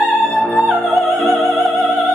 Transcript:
(no speech)